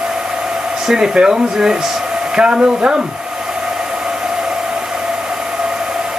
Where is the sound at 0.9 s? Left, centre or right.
Centre.